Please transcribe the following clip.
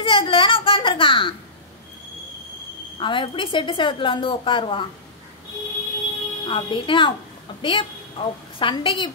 செவத்துல தானே உட்காந்துருக்கான், அவன் எப்படி செட்டு செவத்துல வந்து உட்காருவான் அப்படின்னு அப்படியே சண்டைக்கு.